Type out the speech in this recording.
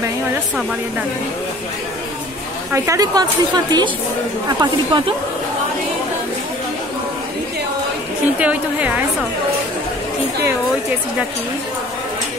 Bem, olha só a variedade. Aí tá de quantos infantis? A partir de quanto? R$ 38, ó. 38 esses daqui.